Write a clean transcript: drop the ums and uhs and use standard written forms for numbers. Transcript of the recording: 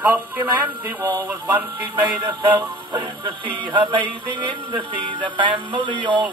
Costume Auntie wore was one she'd made herself. To see her bathing in the sea, the family all.